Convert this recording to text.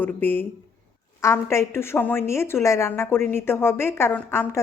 করবে। আমটা একটু সময় নিয়ে চুলায় রান্না করে নিতে হবে, কারণ আমটা